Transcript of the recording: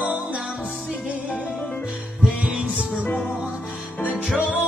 I'm singing. Thanks for all the joy.